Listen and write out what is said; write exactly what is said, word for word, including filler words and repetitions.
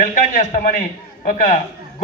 Welcome చేస్తామని ఒక.